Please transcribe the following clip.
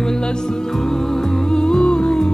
ولا الصدور.